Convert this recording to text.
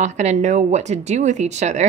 Not gonna know what to do with each other.